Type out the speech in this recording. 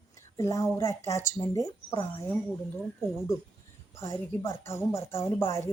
ഉള്ള ആ ഒരു അറ്റാച്ച്മെൻറ്റ് പ്രായം കൂടുന്തോറും കൂടും. ഭാര്യയ്ക്ക് ഭർത്താവും ഭർത്താവിന് ഭാര്യയും.